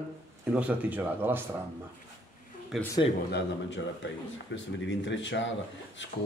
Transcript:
Il nostro artigianato, la stramma, per secoli dà da mangiare al paese. Questo vedi, intrecciata,